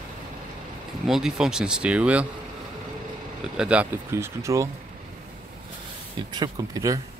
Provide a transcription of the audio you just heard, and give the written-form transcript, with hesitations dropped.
Multifunction steering wheel, adaptive cruise control, your trip computer.